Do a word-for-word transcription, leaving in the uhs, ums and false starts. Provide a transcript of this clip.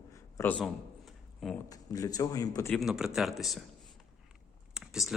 разом. От. Для цього їм потрібно притертися. Після